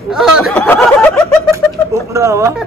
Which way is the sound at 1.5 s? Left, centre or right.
Centre.